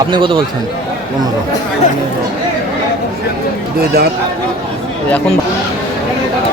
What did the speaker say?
আপনি কত বলছেন? 15। দুই দাঁত। এখন।